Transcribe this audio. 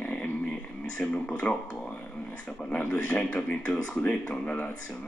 Mi sembra un po' troppo, sta parlando di gente che ha vinto lo scudetto, non la Lazio.